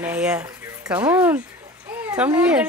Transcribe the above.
Yeah. Come on. Come here.